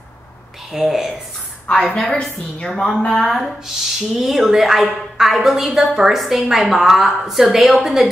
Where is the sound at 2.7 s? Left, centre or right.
Centre.